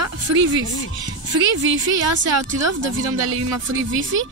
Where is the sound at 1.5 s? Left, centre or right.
Right.